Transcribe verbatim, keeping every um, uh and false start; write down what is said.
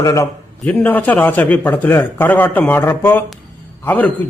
சொல்லலாம். என்னாச ராசாவே படத்துல கரகாட்டம் ஆடுறப்போ அவருக்கு.